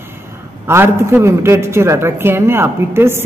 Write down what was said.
ආර්ථික බිමට වැටිච්ච රටක් කියන්නේ අපිට.